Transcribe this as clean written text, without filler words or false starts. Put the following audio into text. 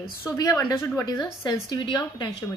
So we have understood what is the sensitivity of potentiometer.